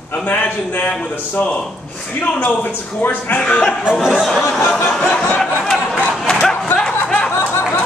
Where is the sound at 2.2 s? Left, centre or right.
Left.